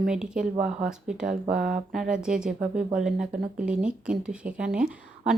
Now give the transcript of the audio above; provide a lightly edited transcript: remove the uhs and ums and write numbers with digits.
Medical বা hospital বা আপনারা যে যেভাবেই বলেন না কেন ক্লিনিক, কিন্তু সেখানে।